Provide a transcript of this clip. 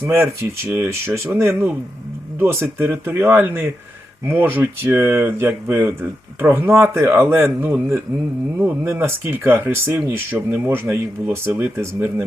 Смерті чи щось. Вони, ну, досить територіальні, можуть якби прогнати, але, ну, не наскільки агресивні, щоб не можна їх було селити з мирним.